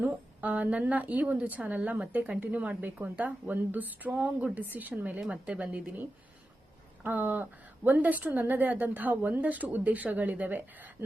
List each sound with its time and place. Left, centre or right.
0.0 s a woman's voice: right
7.0 s a woman's voice: right